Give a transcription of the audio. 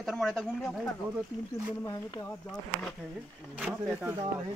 मोड़े तक घूम लिया। नहीं, 2-2 3-3 दिन में हमें तो आज जात रहे थे, जैसे रिश्तेदार है।